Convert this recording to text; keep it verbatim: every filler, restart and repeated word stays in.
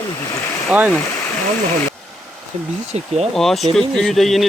Aynen. Allah Allah. Sen bizi çek ya. Ağaç köprüyü de yeni.